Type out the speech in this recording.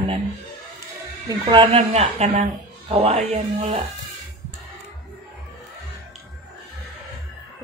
Lingkuranan nga kanang kawayan wala.